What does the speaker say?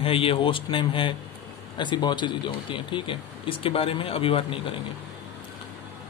है, ये host name है, ऐसी बहुत सी चीज़ें होती हैं, ठीक है। इसके बारे में अभी बात नहीं करेंगे।